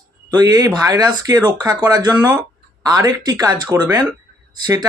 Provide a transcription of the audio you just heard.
তো এই ভাইরাসকে রক্ষা করার জন্য আরেকটি কাজ করবেন, সেটা।